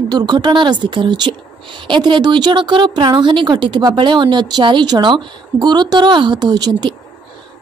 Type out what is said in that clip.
ଦୁର୍ଘଟଣାର ଶିକାର ହୋଇଛି। ଏଥିରେ 2 ଜଣଙ୍କର ପ୍ରାଣହାନି ଘଟିଥିବା ବେଳେ ଅନ୍ୟ 4 ଜଣ ଗୁରୁତର ଆହତ ହୋଇଛନ୍ତି।